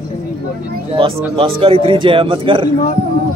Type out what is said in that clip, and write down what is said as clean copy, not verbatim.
बस बस कर, इतनी जय मत कर।